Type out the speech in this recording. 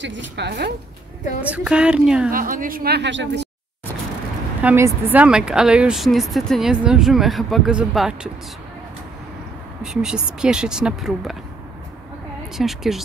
Czy gdzieś Paweł? Cukarnia. A on już macha, żeby... Tam jest zamek, ale już niestety nie zdążymy chyba go zobaczyć. Musimy się spieszyć na próbę. Ciężkie życie.